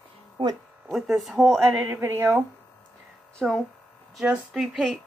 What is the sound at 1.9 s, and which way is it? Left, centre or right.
Speech, right.